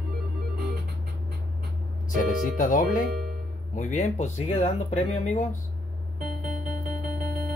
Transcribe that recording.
Cerecita doble. Muy bien, pues sigue dando premio, amigos.